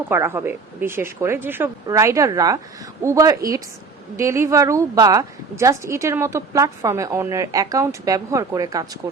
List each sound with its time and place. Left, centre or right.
0.1 s a woman's voice: centre